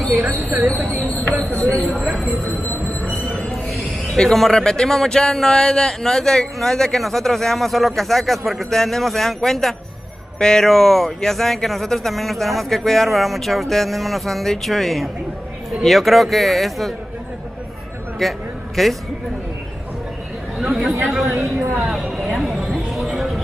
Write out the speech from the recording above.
Que gracias a Dios aquí en el centro de salud es gratis. Y como repetimos, muchachos, no es de que nosotros seamos solo casacas, porque ustedes mismos se dan cuenta. Pero ya saben que nosotros también nos tenemos que cuidar, ¿verdad, muchachos? Ustedes mismos nos han dicho y yo creo que esto... ¿Qué dice? No, que mañana voy a ir yo a.